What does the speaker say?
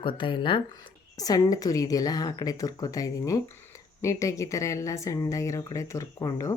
ಇಲ್ಲ, ಸಣ್ಣ ತುರಿ ಇದೆಯಲ್ಲ ಆ ಕಡೆ ತುರ್ಕೋತಾ ಇದ್ದೀನಿ. ನೀಟಾಗಿ ಈ ಥರ ಎಲ್ಲ ಸಣ್ಣದಾಗಿರೋ ಕಡೆ ತುರ್ಕೊಂಡು.